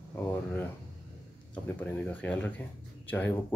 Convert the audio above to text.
और अपने परिंदे का ख्याल रखें, चाहे वो।